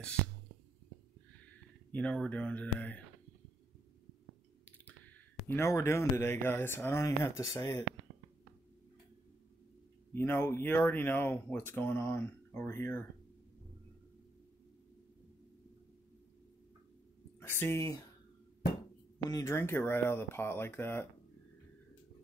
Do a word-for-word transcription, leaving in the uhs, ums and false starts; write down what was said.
You know what we're doing today. You know what we're doing today, guys. I don't even have to say it. You know, you already know what's going on over here. See, when you drink it right out of the pot like that,